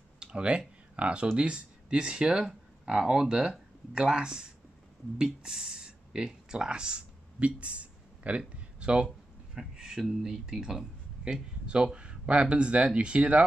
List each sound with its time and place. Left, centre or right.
0.2 s speech: centre